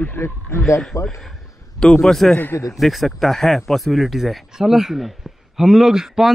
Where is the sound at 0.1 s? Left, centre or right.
Left.